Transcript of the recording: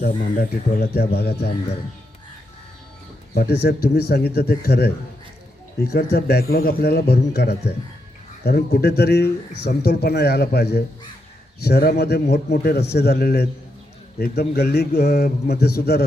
मांडा टिटवाळा त्या भागाचा आमदार आहे. पाटील साहेब, तुम्ही सांगितलं ते खरं आहे. इकडचा बॅकलॉग आपल्याला भरून काढायचा आहे, कारण कुठेतरी समतोलपणा यायला पाहिजे. शहरामध्ये मोठमोठे रस्ते झालेले आहेत, एकदम गल्ली मध्ये सुद्धा.